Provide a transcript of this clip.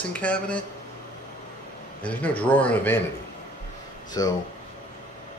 Cabinet, and there's no drawer in a vanity. So